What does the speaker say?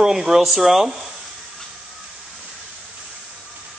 Chrome grille surround.